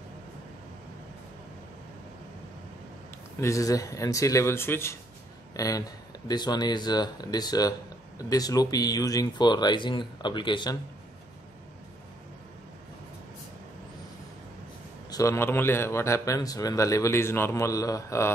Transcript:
This is a NC level switch, and this one is this loop is using for rising application. So normally what happens when the level is normal,